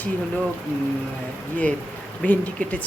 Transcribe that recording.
হলো ভেন্ডি কেটেছি।